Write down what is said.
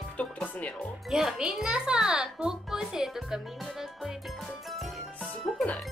TikTok とかすんねやろ？いや、みんなさ、高校生とかみんな学校で TikTok ってるよね。すごくな い？